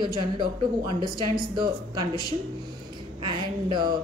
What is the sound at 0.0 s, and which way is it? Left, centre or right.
A woman's voice, centre.